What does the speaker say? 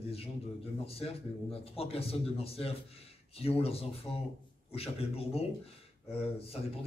Des gens de Morcerf, mais on a 3 personnes de Morcerf qui ont leurs enfants au Chapelle Bourbon. Ça dépend.